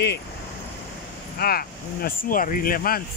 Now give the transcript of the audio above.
E ha una sua rilevanza.